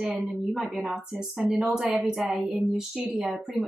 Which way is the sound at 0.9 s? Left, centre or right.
Centre.